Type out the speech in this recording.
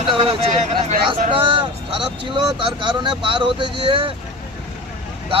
হয়েছে। রাস্তা খারাপ ছিল, তার কারণে পার হতে গিয়ে।